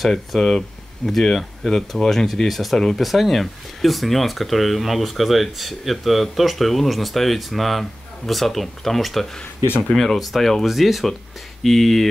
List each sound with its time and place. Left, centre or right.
0.0 s speech: centre
0.4 s speech: centre